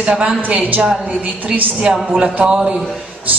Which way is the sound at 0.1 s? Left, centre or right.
Centre.